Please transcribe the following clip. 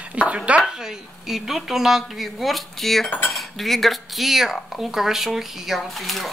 И сюда же идут у нас две горсти луковой шелухи. Я вот ее